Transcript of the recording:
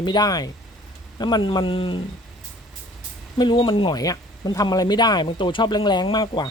ไม่ได้ แล้วมัน ไม่รู้ว่ามันหงอยอ่ะ มันทำอะไรไม่ได้บางตัวชอบแรงๆมากกว่า